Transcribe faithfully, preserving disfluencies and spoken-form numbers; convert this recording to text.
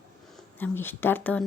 ನಮ್ಗೆ ಇಷ್ಟಾರ್ಥವನ್ನು.